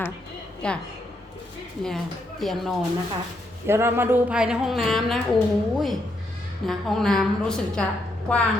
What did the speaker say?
จ้ะ เนี่ยเตียงนอนนะคะ เดี๋ยวเรามาดูภายในห้องน้ำนะ โอ้โหนะห้องน้ำรู้สึกจะกว้าง